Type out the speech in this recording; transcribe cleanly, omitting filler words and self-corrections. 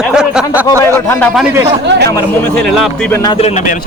ঠান্ডা খাও ভাই, ঠান্ডা পানি বেশ। আমার মনে ছেলে লাভ দিবেন না দিলেন না ভাই। আমি।